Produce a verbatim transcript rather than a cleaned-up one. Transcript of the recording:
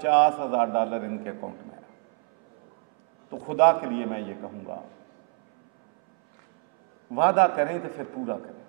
पचास हज़ार डॉलर इनके अकाउंट में आया। तो खुदा के लिए मैं ये कहूँगा, वादा करें तो फिर पूरा करें।